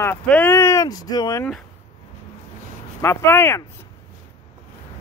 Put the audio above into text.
My fans doing? My fans!